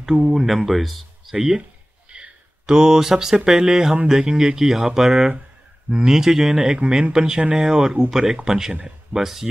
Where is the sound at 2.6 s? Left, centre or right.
Centre.